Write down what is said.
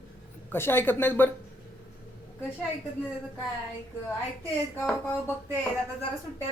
कशा ऐकत नाहीत बरं? कसे ऐकत नाही त्याचं काय ऐकते, कवा कवा बघते. आता जरा सुट्ट्या.